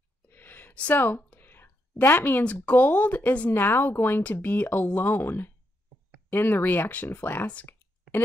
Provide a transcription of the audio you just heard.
So that means gold is now going to be alone in the reaction flask, and